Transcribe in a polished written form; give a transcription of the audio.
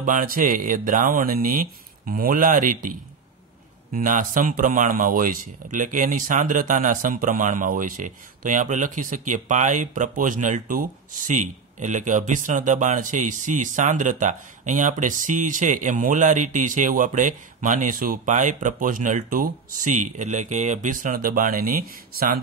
દબાણ છે એ દ્રાવણની મોલારિટી ના સમપ્રમાણમાં હોય છે, એટલે કે એની સાંદ્રતાના સમપ્રમાણમાં હોય છે. તો અહીંયા આપણે લખી શકીએ પાઈ proportional two C, એટલે કે અભિસરણ દબાણ છે એ સી સાંદ્રતા. અહીંયા આપણે સી છે એ મોલારિટી છે એવું આપણે માનીશું. પાઈ proportional two C એટલે કે અભિસરણ દબાણ એની સાંદ્રતા.